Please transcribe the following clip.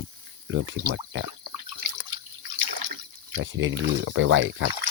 เริ่มสิหมดแล้ว ก็สิได้รื้อเอาไปไว้ครับ